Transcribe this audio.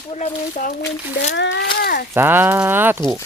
ผู้ละหมื่นสองหมื่นเด้อ สาธุ